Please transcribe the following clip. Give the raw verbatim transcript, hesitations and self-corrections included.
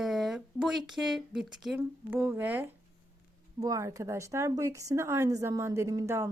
Bu iki bitkim, bu ve bu arkadaşlar. Bu ikisini aynı zaman diliminde almıştım.